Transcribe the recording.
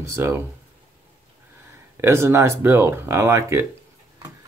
So it's a nice build. I like it.